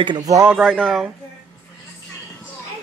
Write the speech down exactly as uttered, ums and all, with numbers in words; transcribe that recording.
Making a vlog right now.